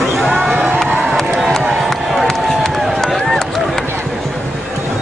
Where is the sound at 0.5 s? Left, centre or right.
Right.